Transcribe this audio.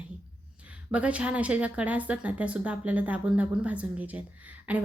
बघा, छान अशा ज्या कडा असतात ना त्यासुद्धा आपल्याला दाबून दाबून भाजून घ्यायच्या आहेत. आणि